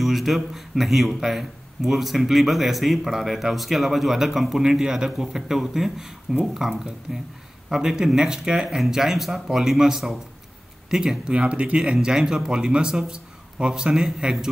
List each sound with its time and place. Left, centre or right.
0.0 s speech: centre